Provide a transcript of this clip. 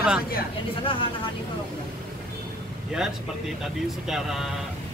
Bang. Yang di sana Hana Hanifah. Ya, seperti tadi secara